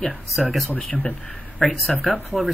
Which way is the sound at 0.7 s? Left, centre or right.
Left.